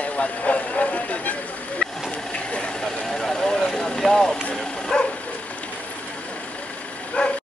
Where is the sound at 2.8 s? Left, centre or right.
Centre.